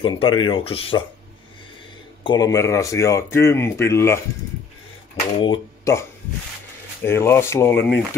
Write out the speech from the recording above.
Tarjouksessa 3 rasiaa 10, mutta ei Laslo ole niin.